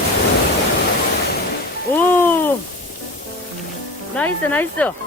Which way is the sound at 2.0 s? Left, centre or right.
Centre.